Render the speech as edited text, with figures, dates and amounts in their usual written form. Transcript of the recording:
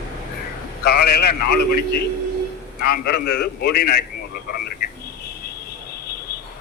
காலையில் 4 மணிக்கு நான் பிறந்தது போடி நாயக்கனூரில் பிறந்திருக்கேன்.